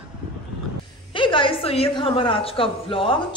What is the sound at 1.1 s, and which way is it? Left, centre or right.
A woman's voice, centre.